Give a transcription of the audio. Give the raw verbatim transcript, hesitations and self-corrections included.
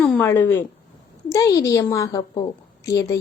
அழுவேன். தைரியமாக போ. எதை.